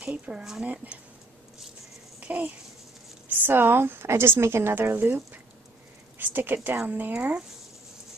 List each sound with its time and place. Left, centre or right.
0.0 s speech: centre
2.1 s a sound: centre
3.3 s a woman's voice: right